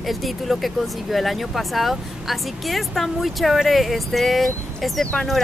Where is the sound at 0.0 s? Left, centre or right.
Centre.